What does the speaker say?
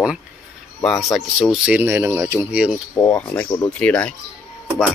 ណាបាទសាច់ស៊ូស៊ីនហើយនឹងជំហៀងថ្ពណ៌ខាងនេះក៏ដូចគ្នាដែរបាទ។